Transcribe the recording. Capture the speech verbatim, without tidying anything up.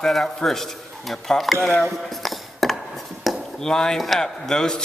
That out first. I'm gonna pop that out. Line up those